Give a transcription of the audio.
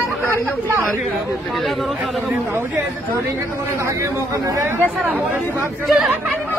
चलो।